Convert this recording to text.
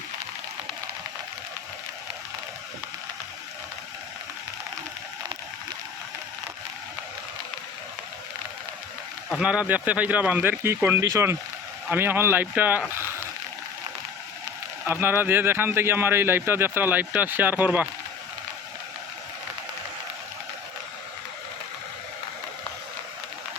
আপনারা দেখতে পাইতরা বান্ধের কি কন্ডিশন। আমি এখন লাইভটা, আপনারা যে যেখান থেকে আমার এই লাইভটা দেখতরা, লাইভটা শেয়ার করবা।